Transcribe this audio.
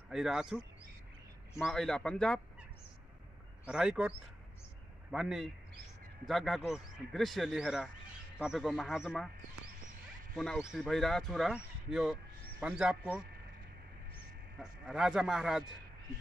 आइरहेको छु। म अहिले पन्जाब रायकोट भन्ने जग्गाको दृश्य लिएर तपाईँको माझमा पुनः उपस्थित भइरहेको छु र यो पन्जाबको राजा महाराज।